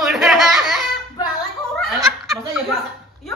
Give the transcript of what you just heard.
Balik ora. Maksudnya ya gak. Ya.